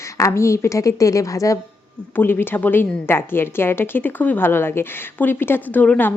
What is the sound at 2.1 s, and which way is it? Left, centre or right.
A woman's voice, left.